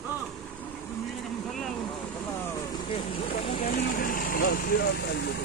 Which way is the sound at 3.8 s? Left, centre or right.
Left.